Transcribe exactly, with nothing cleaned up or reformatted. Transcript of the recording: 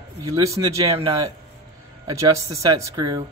You loosen the jam nut, adjust the set screw.